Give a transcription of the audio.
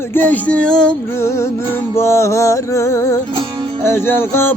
Geçti ömrümün baharı. Ecel.